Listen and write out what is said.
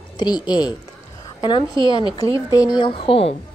38. And I'm here in the Cliff Daniel home.